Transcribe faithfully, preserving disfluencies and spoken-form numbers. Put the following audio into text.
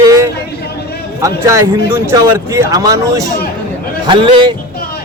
आमच्या हिंदूंच्या वरती अमानुष हल्ले.